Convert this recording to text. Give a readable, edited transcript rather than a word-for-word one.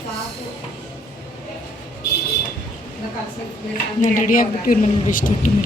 ನಾನು ರೆಡಿ ಆಗಿಬಿಟ್ಟು ಇವ್ರ ಮನೆ ಎಷ್ಟು ದೊಡ್ಡ.